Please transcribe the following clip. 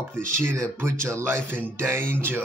The shit that put your life in danger.